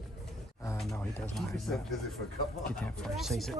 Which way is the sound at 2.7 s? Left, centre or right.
Centre.